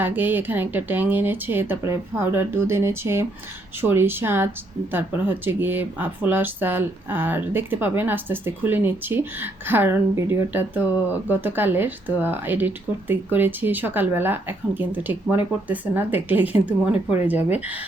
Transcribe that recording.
আগেই এখানে একটা ট্যাং এনেছে, তারপরে পাউডার দুধ এনেছে, সরিষা, তারপরে হচ্ছে গিয়ে ফোলার চাল। আর দেখতে পাবেন আস্তে আস্তে খুলে নিচ্ছি, কারণ ভিডিওটা তো গতকালের, তো এডিট করেছি সকালবেলা, এখন কিন্তু ঠিক মনে পড়তেছে না, দেখলে কিন্তু মনে পড়ে যাবে।